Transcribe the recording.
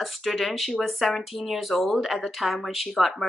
a student. She was 17 years old at the time when she got